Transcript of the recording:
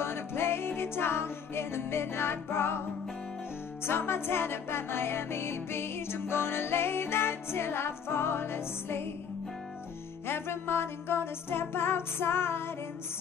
Gonna play guitar in the midnight brawl. Top my tan up at Miami Beach. I'm gonna lay there till I fall asleep. Every morning gonna step outside and